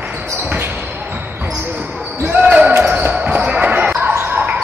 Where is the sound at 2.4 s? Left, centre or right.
Right.